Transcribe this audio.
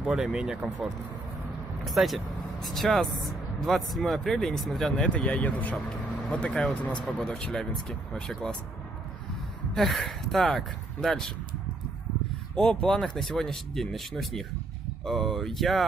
Более-менее комфортно. Кстати, сейчас 27 апреля, и несмотря на это, я еду в шапке. Вот такая вот у нас погода в Челябинске. Вообще класс. Эх, так, дальше. О планах на сегодняшний день. Начну с них. Я